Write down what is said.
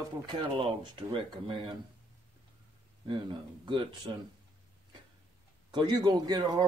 Couple of catalogs to recommend. You know, Goodson. 'Cause you're going to get a